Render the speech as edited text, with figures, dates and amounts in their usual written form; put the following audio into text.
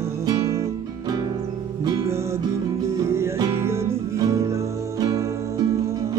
නුරාගින්නේ ඇයි අලු වීලා.